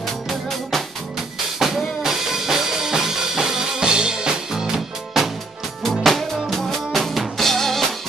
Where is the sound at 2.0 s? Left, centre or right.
Centre.